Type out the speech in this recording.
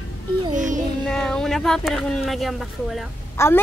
Una papera con una gamba sola. A me.